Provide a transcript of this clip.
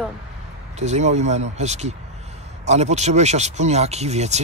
To je zajímavý jméno, hezký. A nepotřebuješ aspoň nějaký věci?